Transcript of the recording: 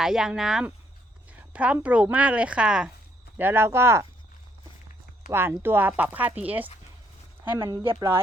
ายยางน้ำ พร้อมปลูกมากเลยค่ะ เดี๋ยวเราก็ หว่านตัวปรับค่า pH ให้มันเรียบร้อย